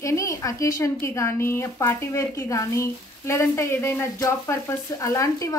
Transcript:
Any అకేషన్కి కానీ, party వేర్కి కానీ, లేదంటే ఏదైనా జాబ్ పర్పస్ అలాంటి.